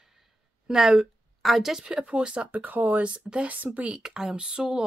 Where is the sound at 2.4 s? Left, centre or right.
Right.